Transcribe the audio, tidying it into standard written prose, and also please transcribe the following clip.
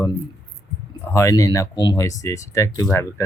হয়নি না কম হয়েছে সেটা একটু ভাবির।